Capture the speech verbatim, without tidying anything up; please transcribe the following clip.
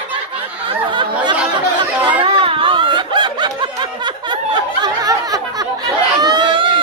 Wala, si Jerry.